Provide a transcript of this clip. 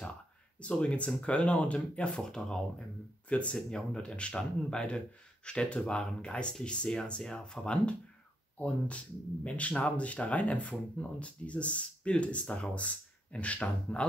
Ist übrigens im Kölner und im Erfurter Raum im 14. Jahrhundert entstanden. Beide Städte waren geistlich sehr, sehr verwandt und Menschen haben sich da rein empfunden und dieses Bild ist daraus entstanden.